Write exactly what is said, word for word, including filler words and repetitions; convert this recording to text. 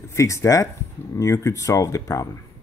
Fix that, you could solve the problem.